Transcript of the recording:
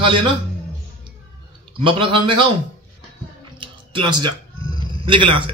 खा लिया ना, मैं अपना खाना नहीं खाऊं? चल यहाँ से जा, निकल यहाँ से।